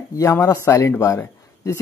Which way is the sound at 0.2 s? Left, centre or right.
Left.